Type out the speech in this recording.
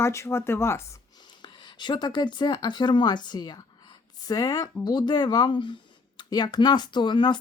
Прокачувати вас. Що таке ця афірмація? Це буде вам як.